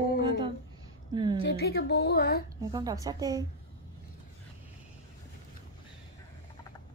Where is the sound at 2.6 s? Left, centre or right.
Centre.